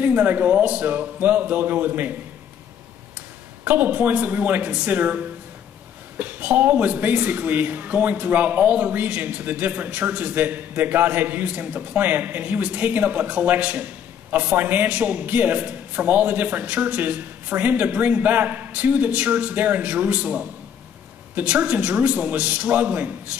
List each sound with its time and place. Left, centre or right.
0.0 s speech: right
3.6 s a man's voice: right